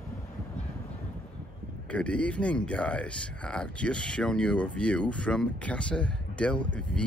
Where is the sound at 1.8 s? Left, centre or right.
Centre.